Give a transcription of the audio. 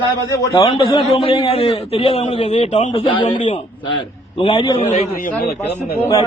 Town bus தான் போக முடியுங்க. அது தெரியாதவங்களுக்கு அது டவுன் பஸ் தான் போக முடியும். சார். உங்க ஐடி. நீங்க முதல்ல கிளம்புங்க.